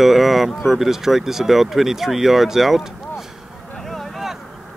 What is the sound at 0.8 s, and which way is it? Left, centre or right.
Speech, centre.